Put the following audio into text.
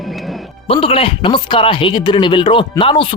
ಬಂಧುಗಳೇ ನಮಸ್ಕಾರ, ಹೇಗಿದ್ದೀರಿ ನೀವೆಲ್ಲರೂ? ನಾನು.